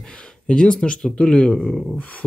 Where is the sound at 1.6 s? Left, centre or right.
Centre.